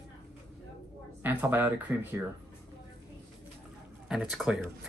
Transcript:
Antibiotic cream here. And it's clear.